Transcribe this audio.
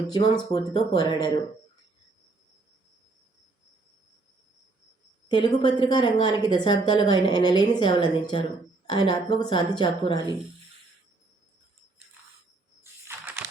ఉద్యమం స్ఫూర్తితో పోరాడారు. తెలుగు పత్రికా రంగానికి దశాబ్దాలుగా ఆయన ఎనలేని సేవలు అందించారు. ఆయన ఆత్మకు శాంతి చేకూరాలి.